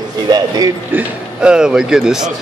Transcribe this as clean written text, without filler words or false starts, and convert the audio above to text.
See that, dude? Oh my goodness.